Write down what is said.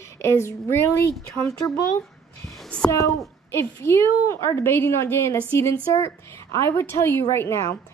is really comfortable. So if you are debating on getting a seat insert, I would tell you right now,